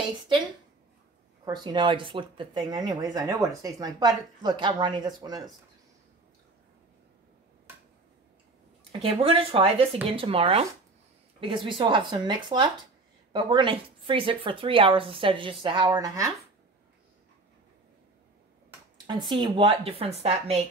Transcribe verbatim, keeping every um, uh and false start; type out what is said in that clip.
Tasting. Of course, you know, I just looked at the thing anyways. I know what it tastes like, but look how runny this one is. Okay, we're gonna try this again tomorrow because we still have some mix left, but we're gonna freeze it for three hours instead of just an hour and a half and see what difference that makes.